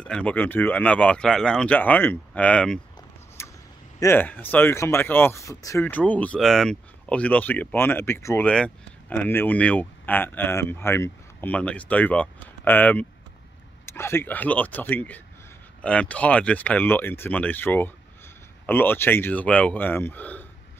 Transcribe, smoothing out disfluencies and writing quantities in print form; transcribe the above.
And welcome to another Claret Lounge at home. Yeah, so come back off two draws. Obviously last week at Barnet, a big draw there, and a 0-0 at home on Monday night against Dover. I think tiredness played a lot into Monday's draw. A lot of changes as well.